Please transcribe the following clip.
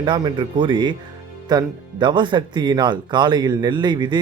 வேண்டாம் என்று கூறி தன் தவசக்தியினால் காலையில் நெல்லை விதை.